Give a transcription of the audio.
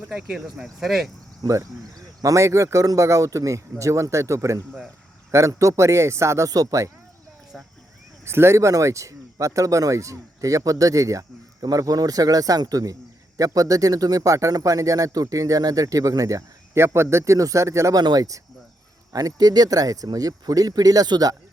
काय केलंच नाही सरे. बरं मामा, एक वेळ करून बघावं तुम्ही जिवंत आहे तोपर्यंत. कारण तो पर्याय साधा सोपा आहे. कसा? स्लरी बनवायची, पातळ बनवायची, त्याच्या पद्धती द्या. तुम्हाला फोनवर सगळं सांगतो मी. त्या पद्धतीने तुम्ही पाटानं पाणी द्या, नाही तोटीने द्या, नाही तर ठिबकने द्या, त्या पद्धतीनुसार त्याला बनवायचं आणि ते देत राहायचं. म्हणजे पुढील पिढीला सुद्धा.